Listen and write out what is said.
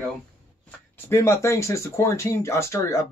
It's been my thing since the quarantine. I've